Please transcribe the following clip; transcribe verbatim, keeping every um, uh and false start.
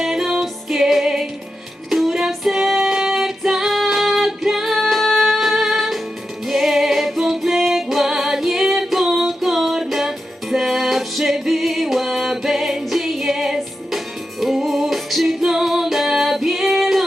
Chopinowskiej, która w sercach gra. Niepodległa, niepokorna, zawsze była, będzie, jest. Uskrzydlona.